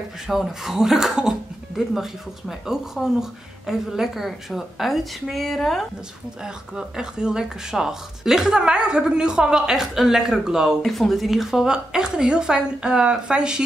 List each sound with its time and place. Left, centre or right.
0.3 s speech: centre
6.4 s speech: centre